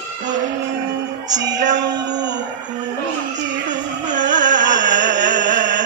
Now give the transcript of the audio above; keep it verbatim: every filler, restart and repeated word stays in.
പൊൻചിലമ്പു കൊഞ്ചിടുന്ന.